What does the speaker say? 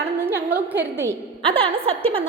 ഞങ്ങളും കരുതി. അതാണ് സത്യമെന്ന്.